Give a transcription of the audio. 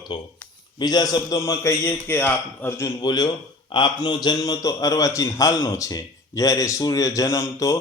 હતો. બીજા શબ્દોમાં કહીએ કે આપ, અર્જુન બોલ્યો, આપનો જન્મ તો અર્વાચીન હાલનો છે, જ્યારે સૂર્ય જન્મ તો